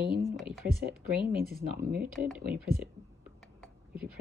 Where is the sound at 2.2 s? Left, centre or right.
Centre.